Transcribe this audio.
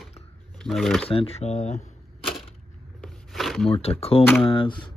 Another Sentra. More Tacomas.